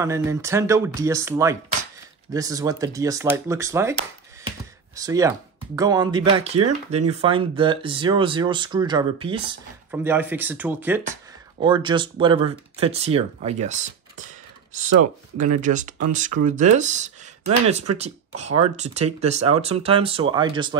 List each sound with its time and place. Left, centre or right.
0.0 s speech: centre
4.5 s a sound: centre
5.8 s speech: centre